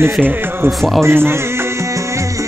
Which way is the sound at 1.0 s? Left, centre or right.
Right.